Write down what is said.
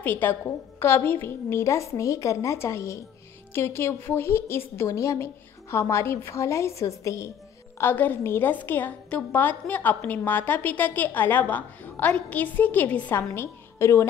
पिता को कभी भी निराश नहीं करना चाहिए, क्योंकि वही इस दुनिया में हमारी भलाई सोचते हैं। अगर निराश किया तो बाद में अपने माता पिता के अलावा और किसी के भी सामने रोना।